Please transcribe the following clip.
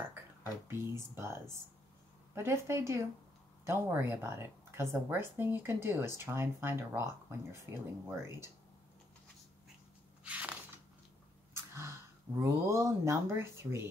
Or bees buzz. But if they do, don't worry about it, because the worst thing you can do is try and find a rock when you're feeling worried. Rule number 3.